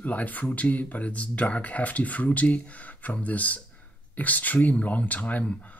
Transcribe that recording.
Light fruity, but it's dark, hefty fruity from this extreme long time.